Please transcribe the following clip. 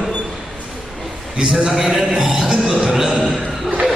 이 세상에 있는 모든 것들은.